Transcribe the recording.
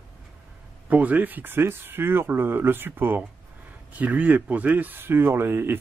Posé, fixé sur le support, qui lui est posé sur et